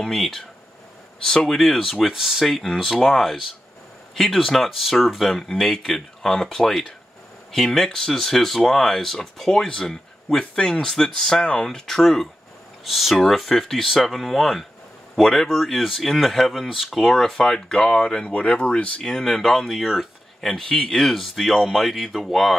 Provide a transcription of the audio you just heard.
Meat. So it is with Satan's lies. He does not serve them naked on a plate. He mixes his lies of poison with things that sound true. Surah 57:1. Whatever is in the heavens glorified God, and whatever is in and on the earth, and He is the Almighty, the Wise.